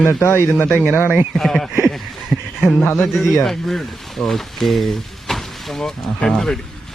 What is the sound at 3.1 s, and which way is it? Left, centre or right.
Speech, centre.